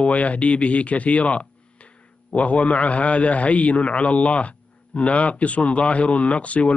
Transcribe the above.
ويهدي به كثيرا، وهو مع هذا هين على الله، ناقص ظاهر النقص.